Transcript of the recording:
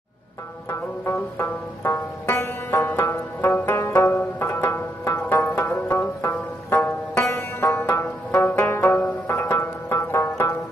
(no speech)